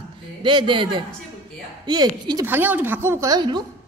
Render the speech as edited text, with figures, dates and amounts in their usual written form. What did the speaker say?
네. 네. 다시 해볼게요. 예, 이제 방향을 좀 바꿔볼까요, 일로?